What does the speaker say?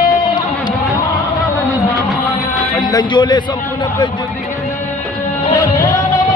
Xañ na njoole samp na béjjën.